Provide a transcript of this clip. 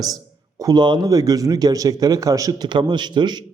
Kulağını ve gözünü gerçeklere karşı tıkamıştır.